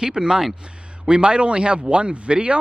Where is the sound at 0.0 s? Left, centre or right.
Centre.